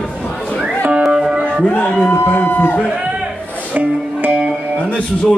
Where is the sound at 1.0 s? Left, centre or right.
Centre.